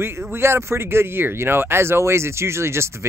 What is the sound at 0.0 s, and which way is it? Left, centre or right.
Speech, right.